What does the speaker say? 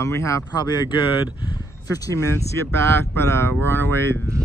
We have probably a good 15 minutes to get back, but we're on our way.